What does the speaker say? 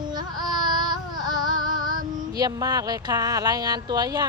เยี่ยมมากเลยค่ะ รายงานตัวยัง